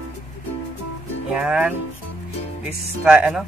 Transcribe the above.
Yan. This, ano?